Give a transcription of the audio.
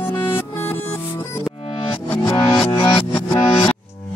(no speech)